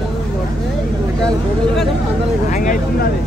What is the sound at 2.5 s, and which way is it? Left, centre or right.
Speech, left.